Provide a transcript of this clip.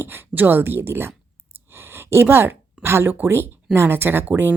জল দিয়ে দিলাম। এবার ভালো করে নাড়াচাড়া করে।